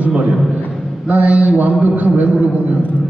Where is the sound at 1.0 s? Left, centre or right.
Right.